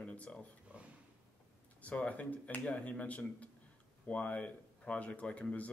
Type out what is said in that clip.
In itself. So I think, and yeah, he mentioned why project like